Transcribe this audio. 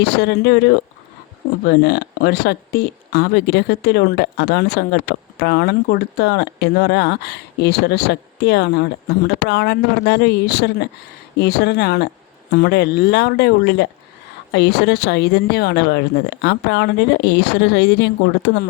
ഈശ്വരന്റെ ഒരു പിന്നെ ഒരു ശക്തി ആ വിഗ്രഹത്തിലുണ്ട്. അതാണ് സങ്കല്പം. പ്രാണൻ കൊടുത്താണ് എന്ന് പറഞ്ഞാൽ ആ ഈശ്വര ശക്തിയാണ് അവിടെ. നമ്മുടെ പ്രാണൻ എന്ന് പറഞ്ഞാൽ ഈശ്വരനാണ്. നമ്മുടെ എല്ലാവരുടെയും ഉള്ളിൽ ഈശ്വര ചൈതന്യമാണ് വാഴുന്നത്. ആ പ്രാണനിൽ ഈശ്വര ചൈതന്യം കൊടുത്ത് നമ്മൾ.